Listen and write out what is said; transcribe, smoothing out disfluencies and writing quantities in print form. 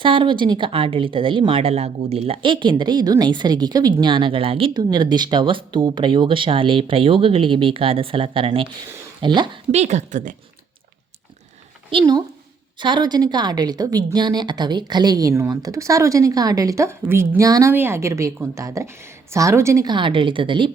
ಸಾರ್ವಜನಿಕ ಆಡಳಿತದಲ್ಲಿ ಮಾಡಲಾಗುವುದಿಲ್ಲ. ಏಕೆಂದರೆ ಇದು ನೈಸರ್ಗಿಕ ವಿಜ್ಞಾನಗಳಾಗಿದ್ದು ನಿರ್ದಿಷ್ಟ ವಸ್ತು, ಪ್ರಯೋಗಶಾಲೆ, ಪ್ರಯೋಗಗಳಿಗೆ ಬೇಕಾದ ಸಲಕರಣೆ ಎಲ್ಲ ಬೇಕಾಗ್ತದೆ. ಇನ್ನು ಸಾರ್ವಜನಿಕ ಆಡಳಿತ ವಿಜ್ಞಾನ ಅಥವಾ ಕಲೆ ಎನ್ನುವಂಥದ್ದು. ಸಾರ್ವಜನಿಕ ಆಡಳಿತ ವಿಜ್ಞಾನವೇ ಆಗಿರಬೇಕು ಅಂತಾದರೆ ಸಾರ್ವಜನಿಕ ಆಡಳಿತದಲ್ಲಿ.